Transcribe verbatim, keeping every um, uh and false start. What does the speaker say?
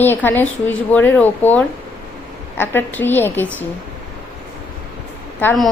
এখানে সুইচ বোর্ডের ওপর একটা ট্রি এঁকেছি। তার।